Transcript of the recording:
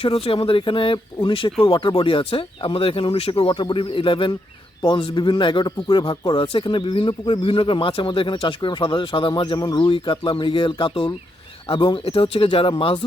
সেটা হচ্ছে আমাদের এখানে 19 acre water body আছে। আমাদের এখানে 19 acre water body, 11 ponds, বিভিন্ন 11টা পুকুরে ভাগ করা আছে। এখানে বিভিন্ন পুকুরে বিভিন্ন রকমের মাছ আমাদের এখানে চাষ করি আমরা, সাদা সাদা মাছ যেমন রুই, কাতলা, মৃগেল, কাতল। এবং এটা হচ্ছে যারা মাছ।